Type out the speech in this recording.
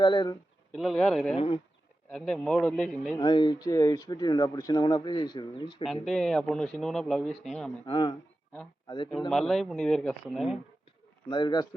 కాలేరు. పిల్లలు కాలేరా? అంటే మూడు వదిలేసింది. ఇడిచిపెట్టిండు. అప్పుడు చిన్నగా ఉన్నప్పుడే చేసారు. అంటే అప్పుడు నువ్వు చిన్న ఉన్నప్పుడు లవ్ చేసినావు ఆమె? అదే. ఇప్పుడు మళ్ళీ ఇప్పుడు నీ దగ్గరికి వస్తుందా? నా దగ్గరికి వస్తుంది.